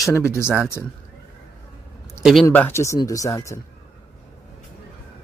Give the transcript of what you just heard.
Bir düzeltin. Evin bahçesini düzeltin.